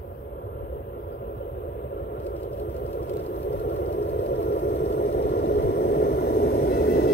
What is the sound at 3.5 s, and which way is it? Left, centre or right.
Vehicle, left.